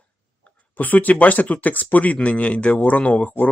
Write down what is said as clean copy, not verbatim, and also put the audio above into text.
По суті, бачите, тут як споріднення йде воронових.